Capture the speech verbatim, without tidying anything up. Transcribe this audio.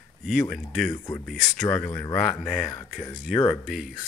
You and Duke would be struggling right now 'cause you're a beast.